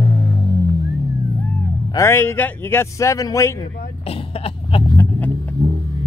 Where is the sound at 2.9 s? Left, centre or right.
Left.